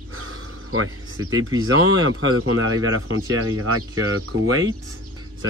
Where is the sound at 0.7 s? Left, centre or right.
Right.